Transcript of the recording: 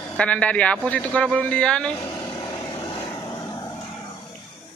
Karena ndak dihapus itu kalau belum dianu.